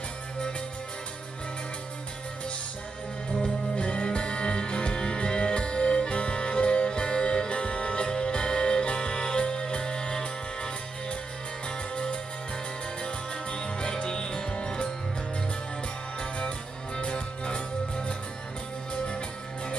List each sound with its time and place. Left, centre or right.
3.7 s music: left
16.2 s music: left